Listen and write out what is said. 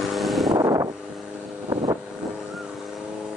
(no speech)